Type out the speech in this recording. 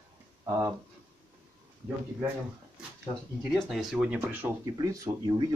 Идемте глянем. Сейчас интересно, я сегодня пришел в теплицу и увидел.